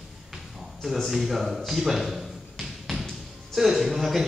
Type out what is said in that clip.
好，这个是一个基本题目。这个题目它跟你。